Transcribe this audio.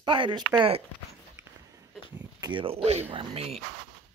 Spider's back. Get away from me.